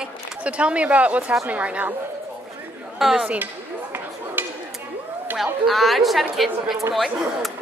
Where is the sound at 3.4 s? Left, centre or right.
Right.